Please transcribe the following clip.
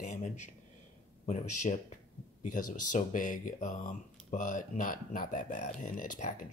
damaged when it was shipped because it was so big, but not that bad, and it's packaged.